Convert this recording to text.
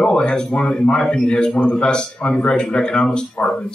Loyola has one, in my opinion, has one of the best undergraduate economics departments.